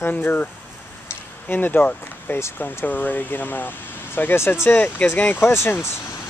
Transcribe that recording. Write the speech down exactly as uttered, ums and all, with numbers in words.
under in the dark, basically, until we're ready to get them out. So I guess that's it. You guys got any questions?